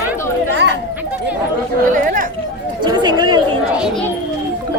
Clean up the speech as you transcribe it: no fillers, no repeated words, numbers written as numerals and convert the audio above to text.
చిన్న సింగిల్గా.